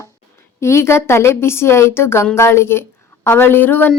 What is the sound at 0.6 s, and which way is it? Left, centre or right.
A woman's voice, left.